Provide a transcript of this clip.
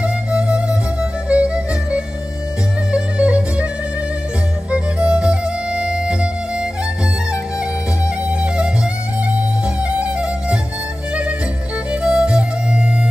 (no speech)